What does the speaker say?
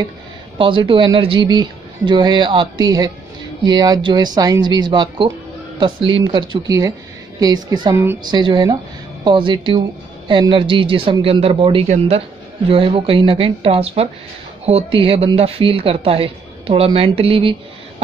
एक positive energy भी जो है आती है। ये आज जो है साइंस भी इस बात को तस्लीम कर चुकी है कि इस किस्म से जो है ना पॉजिटिव एनर्जी जिस्म के अंदर, बॉडी के अंदर जो है वो कहीं ना कहीं ट्रांसफ़र होती है, बंदा फील करता है, थोड़ा मेंटली भी।